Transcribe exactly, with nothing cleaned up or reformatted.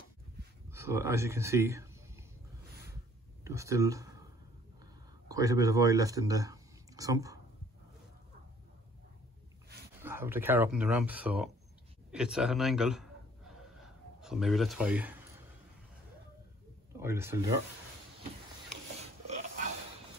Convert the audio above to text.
So as you can see, there's still quite a bit of oil left in the sump. I have the car up in the ramp, so it's at an angle, so maybe that's why the oil is still there.